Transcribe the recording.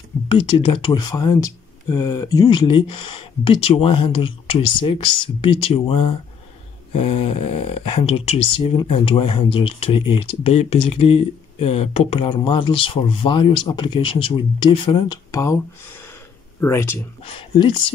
BT that we find usually BT136, BT137 and 138. Basically popular models for various applications with different power rating. Let's